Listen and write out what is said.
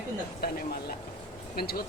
వస్తానే మళ్ళా మంచిగా.